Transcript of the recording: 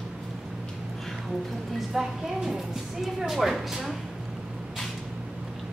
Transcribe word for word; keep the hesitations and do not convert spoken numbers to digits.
We'll put these back in and see if it works, huh?